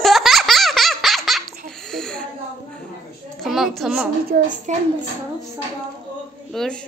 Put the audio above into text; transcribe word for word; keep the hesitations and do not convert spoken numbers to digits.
Tamam tamam. Gösterme sarıp sarı. Dur.